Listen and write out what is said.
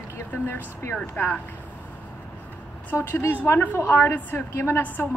Give them their spirit back. So to these wonderful artists who have given us so